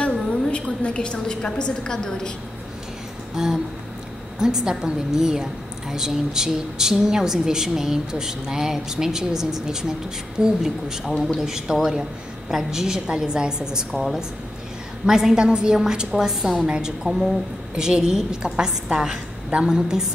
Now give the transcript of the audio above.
Alunos quanto na questão dos próprios educadores. Antes da pandemia, a gente tinha os investimentos, né, principalmente os investimentos públicos ao longo da história para digitalizar essas escolas, mas ainda não via uma articulação, né, de como gerir e capacitar da manutenção.